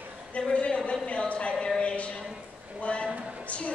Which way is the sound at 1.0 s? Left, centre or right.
Left.